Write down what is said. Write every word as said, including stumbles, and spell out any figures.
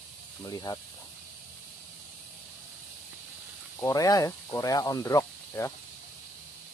Melihat Korea ya, Korea on the rock ya.